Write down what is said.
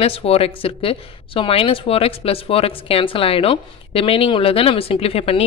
Minus 4x இருக்குது. So minus 4x plus 4x cancel ஆகிடும். Remaining உள்ளதை நம்ம சிம்பிளிஃபை பண்ணி.